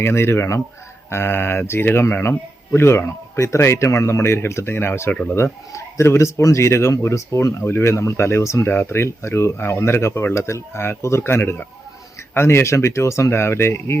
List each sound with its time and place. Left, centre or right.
0.0 s speech: left